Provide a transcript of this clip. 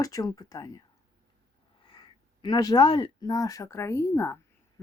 Ось в чому питання. На жаль, наша країна.